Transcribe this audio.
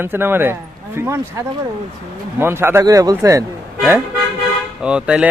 আনছেন আমারে? হ্যাঁ, আমি মন সাদা করে বলছি। মন সাদা করে বলছেন? হ্যাঁ, ও তাইলে।